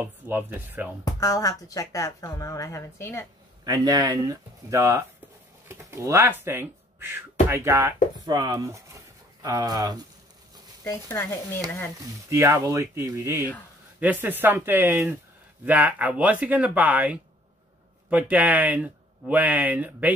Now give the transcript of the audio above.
Love this film. I'll have to check that film out. I haven't seen it. And then the last thing I got from... Thanks for not hitting me in the head. Diabolique DVD. This is something that I wasn't going to buy, but then when